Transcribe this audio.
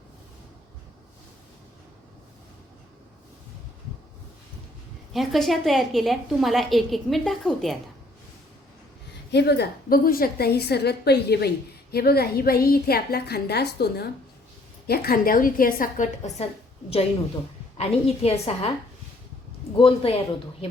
ह्या कशा तयार केल्या तुम्हाला एक एक मी दाखवते आता. हे बघा, बघू शकता ही सर्वात पहिली बाई. हे बघा, ही बाई इथे आपला खांदा असतो ना, या खांद्यावर इथे असा कट असा जॉईन होतो आणि इथे असा हा गोल तयार होतो. हे.